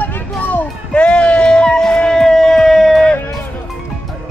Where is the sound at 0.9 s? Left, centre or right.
Left; by 3.0 s centre.